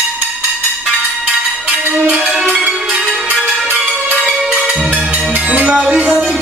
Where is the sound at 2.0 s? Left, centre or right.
Right.